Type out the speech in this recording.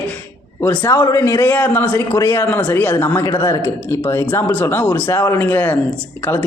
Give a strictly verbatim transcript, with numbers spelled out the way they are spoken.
ஒரு சேவலுடைய நிறையாக இருந்தாலும் சரி, குறையாக இருந்தாலும் சரி, அது நம்ம கிட்ட தான் இருக்குது. இப்போ எக்ஸாம்பிள் சொல்கிறேன். ஒரு சேவலை நீங்கள் கழுத்து.